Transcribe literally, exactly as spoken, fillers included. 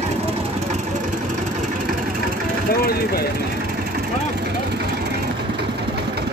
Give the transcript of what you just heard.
Dawaljibhai.